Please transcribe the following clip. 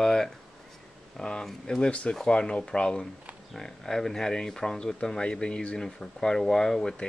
But it lifts the quad no problem. I haven't had any problems with them. I've been using them for quite a while with